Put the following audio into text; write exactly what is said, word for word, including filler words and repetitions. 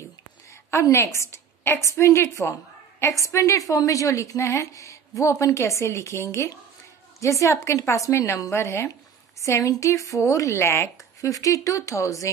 अब next expanded form. Expanded form में जो लिखना है वो अपन कैसे लिखेंगे? जैसे आपके पास में नंबर है seventy four lakh fifty two thousand.